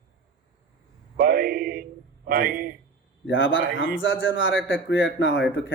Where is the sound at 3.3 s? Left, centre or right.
Left.